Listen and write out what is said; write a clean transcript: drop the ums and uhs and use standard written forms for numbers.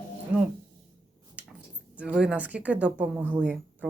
Ну, ви наскільки допомогли.